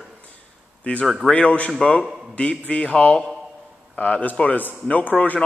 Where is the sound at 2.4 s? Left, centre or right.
Left.